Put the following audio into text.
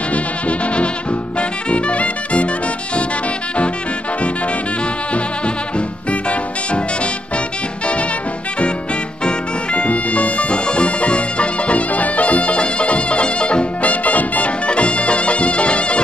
(no speech)